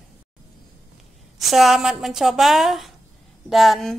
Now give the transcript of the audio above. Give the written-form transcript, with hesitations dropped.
Selamat mencoba dan